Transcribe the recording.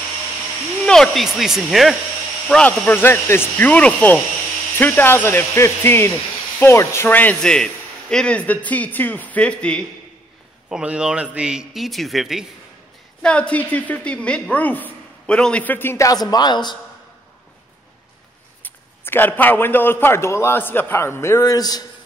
Northeast Leasing here, proud to present this beautiful 2015 Ford Transit. It is the T250, formerly known as the E250. Now T250 mid-roof with only 15,000 miles. It's got power windows, power door locks, you got power mirrors.